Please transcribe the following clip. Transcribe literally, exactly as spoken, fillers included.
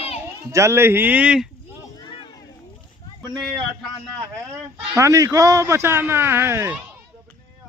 जल ही अपने उठाना है, पानी को बचाना है।